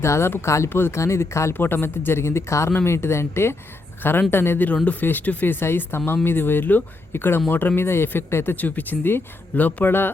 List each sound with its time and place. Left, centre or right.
0.0 s speech: left